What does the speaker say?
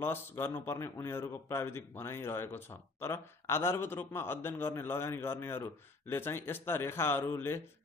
Loss गर्नुपर्ने उनीहरूको प्राविधिक भनाइरहेको छ। तर आधारभूत रूपमा अध्ययन गर्ने लगानी गर्नेहरूले चाहिँ यस्ता रेखाहरूले।